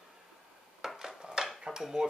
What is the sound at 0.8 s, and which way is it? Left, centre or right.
Dishes, centre.